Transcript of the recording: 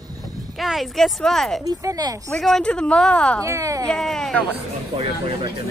Guys, guess what? We finished. We're going to the mall. Yeah. Yay. Unplug it, plug it back in.